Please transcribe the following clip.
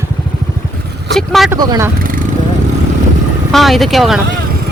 ಚಿಕ್ಕ ಮಾರ್ಟ್ಗೆ ಹೋಗೋಣ. ಹಾಂ, ಇದಕ್ಕೆ ಹೋಗೋಣ.